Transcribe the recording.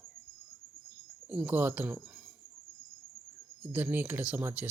ఇంకో అతను, ఇద్దరిని ఇక్కడ సమాధి చేస్తారు.